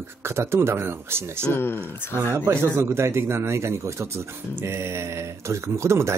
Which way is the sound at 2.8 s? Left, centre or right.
Right.